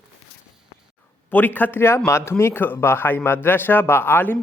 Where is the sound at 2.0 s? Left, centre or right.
Left.